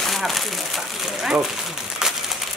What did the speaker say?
And I have two more packs here, right? Okay.